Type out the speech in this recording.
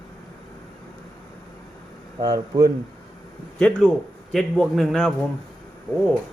ลูกปืน7ลูก7บวก1นะครับผม โอ้